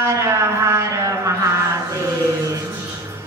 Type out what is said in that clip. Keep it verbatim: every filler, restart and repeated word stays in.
Har Har Mahadev.